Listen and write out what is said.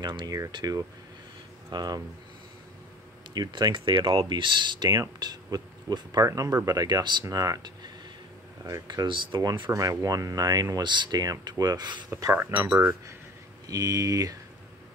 On the year too. You'd think they'd all be stamped with a part number, but I guess not. Because the one for my 1.9 was stamped with the part number E.